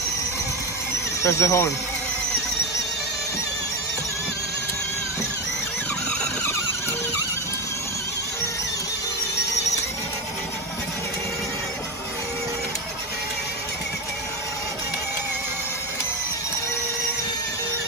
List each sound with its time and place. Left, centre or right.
1.2 s speech: left